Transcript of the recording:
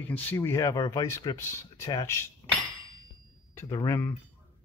You can see we have our vice grips attached to the rim.